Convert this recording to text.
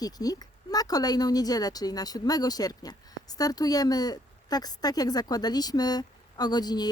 Piknik na kolejną niedzielę, czyli na 7 sierpnia. Startujemy tak jak zakładaliśmy o godzinie